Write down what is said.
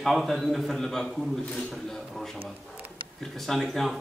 حاڵەتا دوو نەفەر لە باکوور و دوو نەفەر لە ڕۆژهەڵات. کرد کەسانێک پێیان.